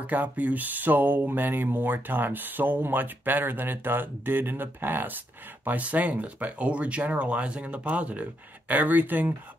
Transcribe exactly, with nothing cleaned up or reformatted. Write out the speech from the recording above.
Out for you so many more times, so much better than it do- did in the past by saying this, by overgeneralizing in the positive. Everything